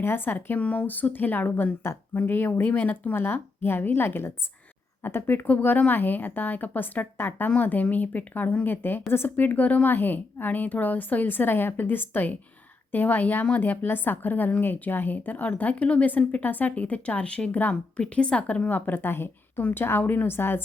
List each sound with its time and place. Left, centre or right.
0.0 s speech: left
0.6 s a woman's voice: left
5.5 s a woman's voice: left
18.9 s a woman's voice: left
20.0 s a woman's voice: left
20.2 s speech: left